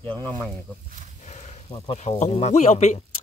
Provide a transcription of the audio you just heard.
แกงหน่อไม้ก็ว่าพ่อเฒ่า โอ้ย เอาไป